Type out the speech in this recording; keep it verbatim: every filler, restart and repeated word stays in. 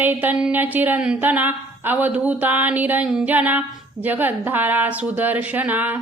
Chaitanya चिरंतना अवधूता Niranjana जगद्धारा Sudarshana.